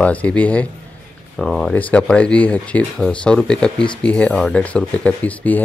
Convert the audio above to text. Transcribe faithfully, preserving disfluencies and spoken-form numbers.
पास ये भी है और इसका प्राइस भी अच्छी सौ रुपये का पीस भी है और डेढ़ सौ रुपये का पीस भी है।